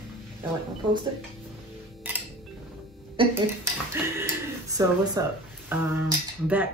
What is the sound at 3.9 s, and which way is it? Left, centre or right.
Speech, centre.